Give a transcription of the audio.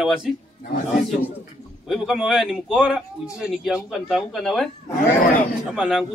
Wazito. Kwa hivyo kama wewe ni mkora, ujue nikianguka nitaanguka na wewe. Kama naanguka.